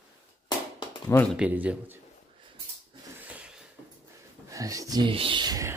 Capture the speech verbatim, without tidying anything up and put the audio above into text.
Можно переделать. Здесь.